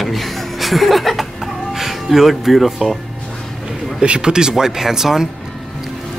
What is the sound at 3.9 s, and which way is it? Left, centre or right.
Speech, right.